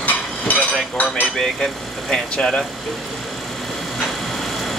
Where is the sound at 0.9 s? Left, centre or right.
Left.